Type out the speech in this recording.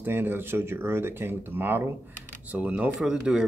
Stand that I showed you earlier that came with the model. So with no further ado,